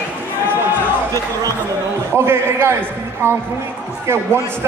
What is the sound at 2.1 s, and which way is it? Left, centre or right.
A man's voice, right.